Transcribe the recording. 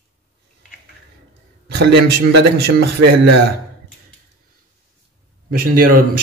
نخليه من بعدك نشمخ فيه باش نديرو.